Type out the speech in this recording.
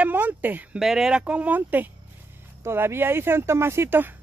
Monte, vereda con monte. Todavía dice don Tomasito.